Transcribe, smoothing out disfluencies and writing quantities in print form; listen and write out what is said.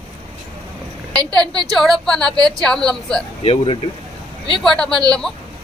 ఇంటి పేరు చౌడప్ప, నా పేరు శ్యామలం సార్. ఏ ఊరంటే? వీకోట మండలము.